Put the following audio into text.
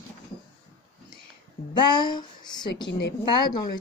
Barre ce qui n'est pas dans le